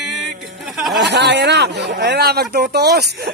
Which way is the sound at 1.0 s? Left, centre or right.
Right.